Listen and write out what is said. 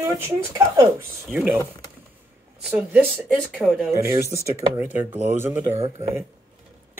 Urchins Kodos. You know. So this is Kodos. And here's the sticker right there. Glows in the dark, right?